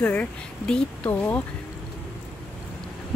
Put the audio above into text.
Dito.